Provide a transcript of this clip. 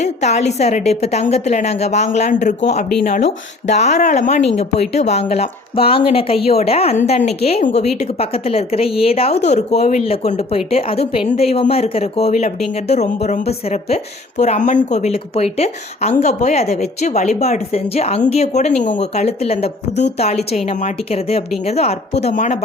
தாலி சரடு இப்போ தங்கத்தில் நாங்கள் வாங்கலான் இருக்கோம் அப்படின்னாலும் தாராளமாக நீங்கள் போயிட்டு வாங்கலாம். வாங்கின கையோட அந்த அன்னைக்கே உங்கள் வீட்டுக்கு பக்கத்தில் இருக்கிற ஏதாவது ஒரு கோவிலில் கொண்டு போயிட்டு, அதுவும் பெண் தெய்வமாக இருக்கிற கோவில் அப்படிங்கிறது ரொம்ப ரொம்ப சிறப்பு. இப்போ ஒரு அம்மன் கோவிலுக்கு போயிட்டு அங்கே போய் அதை வச்சு வழிபாடு செஞ்சு அங்கேயே கூட நீங்கள் உங்கள் கழுத்தில் அந்த புது தாலி செயினை மாட்டிக்கிறது அப்படிங்கிறது அற்புதமான.